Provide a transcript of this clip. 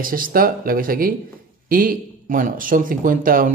Es esta, la veis aquí, y bueno, son 50